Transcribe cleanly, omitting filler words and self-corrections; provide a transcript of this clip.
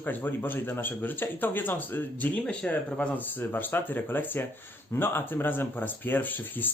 Szukać woli Bożej dla naszego życia i tą wiedzą dzielimy się, prowadząc warsztaty, rekolekcje. No a tym razem po raz pierwszy w historii.